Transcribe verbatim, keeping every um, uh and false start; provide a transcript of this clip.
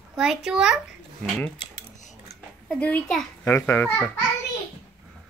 White one? 응. 놀자. 알았어, 알았어. 빨리.